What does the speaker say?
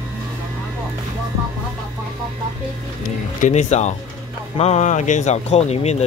嗯，给你扫，妈妈给你扫，扣里面的。